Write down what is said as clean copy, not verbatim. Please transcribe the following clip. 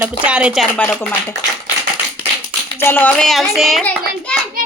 ચારે ચાર બાળકો માટે. ચલો, હવે આવશે.